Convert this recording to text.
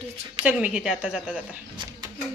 चल, मी घेते आता जाता जाता.